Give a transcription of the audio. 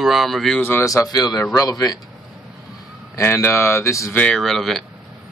ROM reviews unless I feel they're relevant. And this is very relevant.